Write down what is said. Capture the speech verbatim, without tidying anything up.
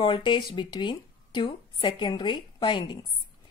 Voltage between two secondary windings.